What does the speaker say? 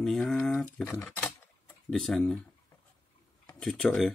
Niat gitu desainnya. Cucok ya.